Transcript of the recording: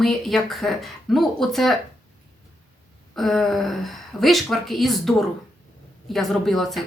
Як, ну, оце вишкварки із дору. Я зробила це.